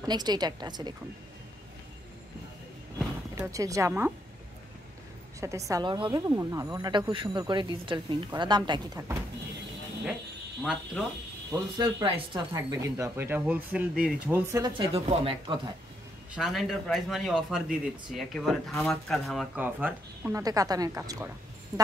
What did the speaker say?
Next এইটা একটা আছে দেখুন, এটা হচ্ছে জামা, সাথে সালোয়ার হবে এবং ওড়না হবে। ওড়নাটা খুব সুন্দর করে ডিজিটাল প্রিন্ট করা, দামটা একই থাকবে। মাত্র হোলসেল প্রাইসটা থাকবে কিন্তু আপু, এটা হোলসেল দিয়ে দিচ্ছি, হোলসেলের চাইতে কম এক কথায়। শান এন্টারপ্রাইজ মানে অফার দিয়ে দিচ্ছি, একেবারে ধামাক্কা ধামাক্কা অফার। ওড়নাতে কাতানের কাজ করা।